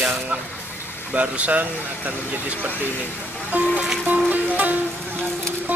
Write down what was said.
Yang barusan akan menjadi seperti ini.